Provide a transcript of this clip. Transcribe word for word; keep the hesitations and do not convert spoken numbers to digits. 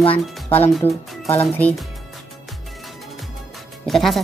One, column two, column three, यो त थाहा छ।